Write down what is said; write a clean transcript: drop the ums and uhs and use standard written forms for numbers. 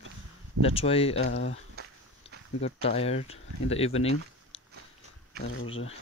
That's why we got tired in the evening. और।